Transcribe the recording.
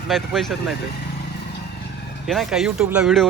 नाही तर पैसेच नाही तर. हे नाही का युट्यूबला व्हिडिओ.